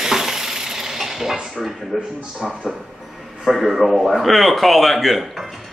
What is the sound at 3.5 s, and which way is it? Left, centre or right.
A man's voice, centre.